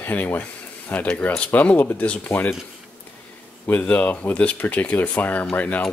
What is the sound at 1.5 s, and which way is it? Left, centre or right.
Speech, left.